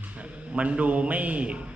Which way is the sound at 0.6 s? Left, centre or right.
Right.